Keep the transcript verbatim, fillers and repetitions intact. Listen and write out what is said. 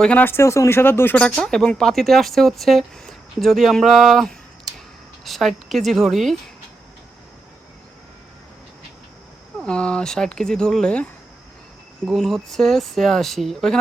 ওইখানে আসছে হচ্ছে উনিশ হাজার দুইশো টাকা এবং পাতিতে আসছে হচ্ছে, যদি আমরা ষাট কেজি ধরি, ষাট কেজি ধরলে গুণ হচ্ছে ছিয়াশি, ওইখানে।